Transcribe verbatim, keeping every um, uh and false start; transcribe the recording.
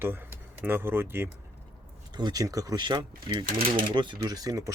На городі личинка хруща, і в минулому році дуже сильно.